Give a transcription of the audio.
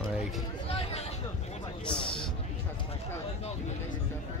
Like,